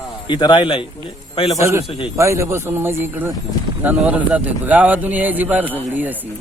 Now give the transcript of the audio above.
इथं राहिलाय म्हणजे पहिल्यापासून हे. पहिल्यापासून म्हणजे इकडं जनावर जातोय, गावातून यायची बाहेर सगळी अशी.